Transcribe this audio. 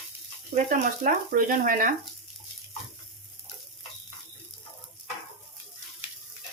খুব একটা মশলা প্রয়োজন হয় না।